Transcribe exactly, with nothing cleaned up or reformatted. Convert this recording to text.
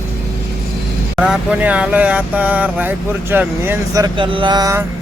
तर आपण आलोय आता रायपूरच्या मेन सर्कलला.